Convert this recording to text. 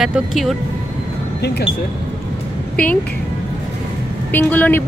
এত cute. Pink আছে। পিঙ্কগুলো নিব।